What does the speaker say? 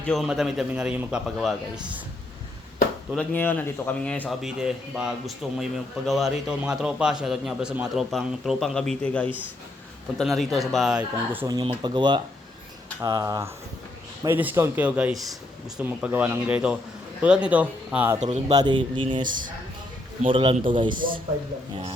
Medyo madami-dami na rin yung magpapagawa, guys. Tulad ngayon, nandito kami ngayon sa Cavite. Baka gusto may magpagawa rito mga tropa. Shoutout nga ba sa mga tropang Cavite, guys. Punta na rito sa bahay kung gusto niyo magpagawa. May discount kayo, guys. Gusto magpagawa ng ganito. Tulad nito, throttle body, linis. Mura lang to, guys. 1.5 lang. Yan.